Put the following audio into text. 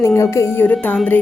നിങ്ങൾക്ക് ഈ ഒരു താന്ത്രിക.